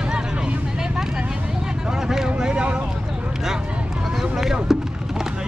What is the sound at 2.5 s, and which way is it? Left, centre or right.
Vehicle, right.